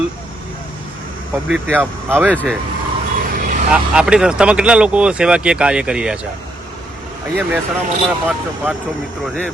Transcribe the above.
Public ત્યાં આવે છે. આપણી સંસ્થામાં કેટલા લોકો સેવાકીય કાર્ય કરી રહ્યા છે? અહીંયા મહેસાણામાં અમારા 5-6 મિત્રો છે.